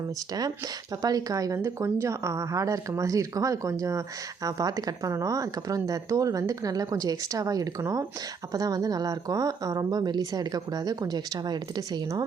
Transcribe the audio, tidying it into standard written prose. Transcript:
ஆரம்பிச்சிட்டேன். பப்பாளி காய் வந்து கொஞ்சம் ஹார்டாக இருக்க மாதிரி இருக்கும். அது கொஞ்சம் பார்த்து கட் பண்ணணும். அதுக்கப்புறம் இந்த தோல் வந்து நல்லா கொஞ்சம் எக்ஸ்ட்ராவாக எடுக்கணும். அப்போ தான் வந்து நல்லாயிருக்கும். ரொம்ப மெல்லிசாக எடுக்கக்கூடாது, கொஞ்சம் எக்ஸ்ட்ராவாக எடுத்துகிட்டு செய்யணும்.